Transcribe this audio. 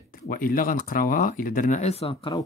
والا غنقراوها، الا درنا S غنقراو.